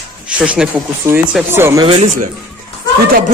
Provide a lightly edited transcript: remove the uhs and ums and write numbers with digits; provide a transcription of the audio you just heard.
Що ж не фокусується? Все, ми вилізли. Тут.